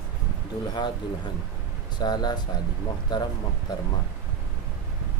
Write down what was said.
दुल्हा दुल्हन, साला साली, मोहतरम मोहतरमा।